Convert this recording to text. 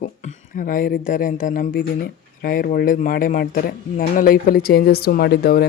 ರಾಯರಿದ್ದಾರೆ ಅಂತ ನಂಬಿದ್ದೀನಿ. ರಾಯರು ಒಳ್ಳೇದು ಮಾಡೇ ಮಾಡ್ತಾರೆ. ನನ್ನ ಲೈಫಲ್ಲಿ ಚೇಂಜಸ್ಸು ಮಾಡಿದ್ದವರೇ.